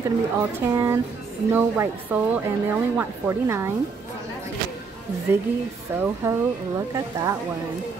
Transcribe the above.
Gonna be all tan, no white sole, and they only want 49. Ziggy Soho, look at that one.